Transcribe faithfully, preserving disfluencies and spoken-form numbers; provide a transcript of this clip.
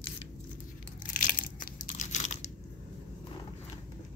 (no speech)